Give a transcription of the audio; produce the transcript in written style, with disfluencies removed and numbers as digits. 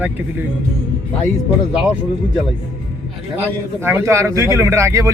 রাখতে দিলে। ভাই স্পটে যাওয়ার সময় বুঝ জ্বালাইছি। আমি তো আরো 2 কিলোমিটার আগে।